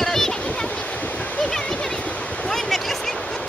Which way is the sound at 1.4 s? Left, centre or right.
Centre.